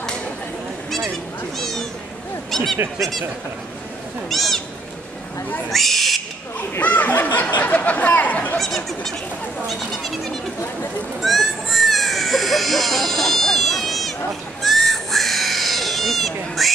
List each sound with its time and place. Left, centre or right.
1.6 s cat: centre
2.5 s speech: centre
4.3 s speech: centre
5.7 s owl: centre
6.8 s speech: left
8.5 s speech: centre
11.1 s a sound: centre
14.6 s cat: centre